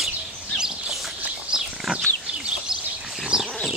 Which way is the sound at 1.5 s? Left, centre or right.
Centre.